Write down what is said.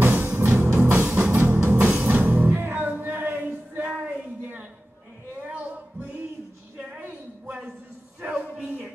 And they say that LBJ was a Soviet.